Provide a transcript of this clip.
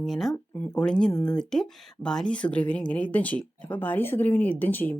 ഇങ്ങനെ ഒളിഞ്ഞു നിന്നിട്ട് ബാലി സുഗ്രീവനും ഇങ്ങനെ യുദ്ധം ചെയ്യും. അപ്പോൾ ബാലി സുഗ്രീവന് യുദ്ധം ചെയ്യുമ്പോൾ.